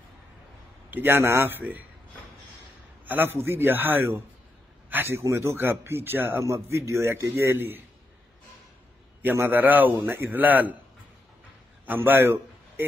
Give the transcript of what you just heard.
Kijana afe, alafu dhidi ya hayo hati kumetoka picha ama video ya kejeli ya madharau na idhlal ambayo.